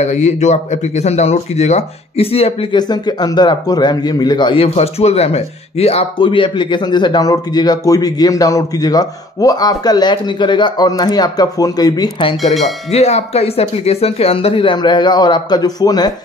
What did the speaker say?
ये जो आप एप्लीकेशन डाउनलोड कीजिएगा, इसी एप्लीकेशन के अंदर आपको रैम ये मिलेगा। ये वर्चुअल रैम है। ये आप कोई भी एप्लीकेशन जैसे डाउनलोड कीजिएगा, कोई भी गेम डाउनलोड कीजिएगा, वो आपका लैग नहीं करेगा और ना ही आपका फोन कहीं भी हैंग करेगा। ये आपका इस एप्लीकेशन के अंदर ही रैम रहेगा और आपका जो फोन है।